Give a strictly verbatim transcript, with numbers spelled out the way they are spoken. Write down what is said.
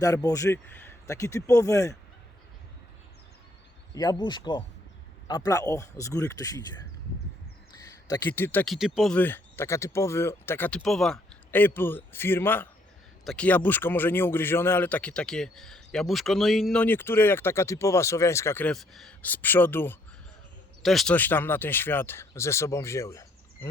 Dar Boży. Takie typowe jabłuszko Apple'a. O, z góry ktoś idzie. Taki, ty, taki typowy, taka, typowy, taka typowa Apple firma. Takie jabłuszko może nie ugryzione, ale takie, takie jabłuszko. No i no niektóre, jak taka typowa słowiańska krew z przodu, też coś tam na ten świat ze sobą wzięły.